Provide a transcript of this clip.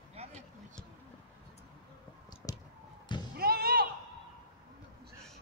Bravo!